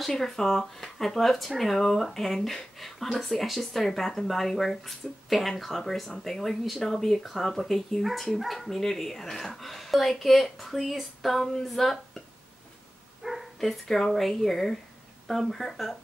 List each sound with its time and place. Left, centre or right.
0.1 s speech: centre
13.2 s dog: centre
13.6 s speech: centre